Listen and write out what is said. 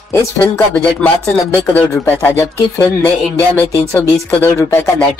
इस फिल्म का बजट मात्र 90 करोड़ रुपए था, जबकि फिल्म ने इंडिया में 320 करोड़ रुपए का नेट